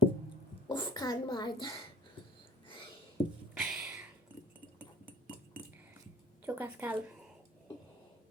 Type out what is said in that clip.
Of, karnım ağrıdı. Çok az kaldı.